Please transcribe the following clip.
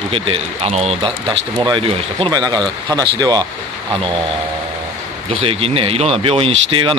受けて、出してもらえるようにして、この前なんか話では、助成金ね、いろんな病院指定が